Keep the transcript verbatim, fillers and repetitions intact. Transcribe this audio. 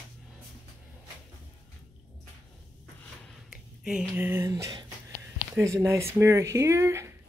And there's a nice mirror here.